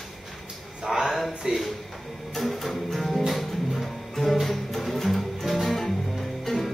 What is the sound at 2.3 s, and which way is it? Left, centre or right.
Music, centre.